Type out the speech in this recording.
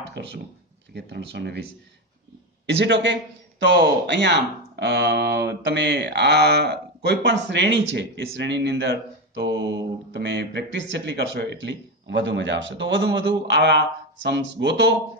કરશું, એટલે કે 320. Is it okay? તો અહીંયા તમે આ કોઈ પણ શ્રેણી છે, એ શ્રેણીની અંદર તો તમે પ્રેક્ટિસ જેટલી કરશો એટલી વધુ મજા આવશે. તો વધુ વધુ આવા સમ્સ ગોતો.